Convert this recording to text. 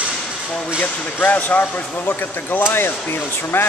Before we get to the grasshoppers, we'll look at the Goliath beetles from